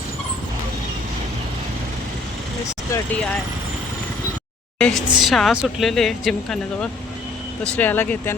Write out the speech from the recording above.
Mister DI. शाळा सुटलेली आहे जिमखान्याजवळ, तर श्रेयाला घेते.